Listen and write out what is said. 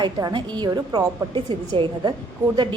ആയിട്ടാണ് ഈ ഒരു പ്രോപ്പർട്ടി സ്ഥിതി ചെയ്യുന്നത്. കൂടുതൽ.